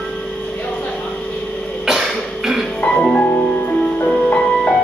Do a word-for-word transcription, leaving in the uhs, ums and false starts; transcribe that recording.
死我真係打 K 俾你。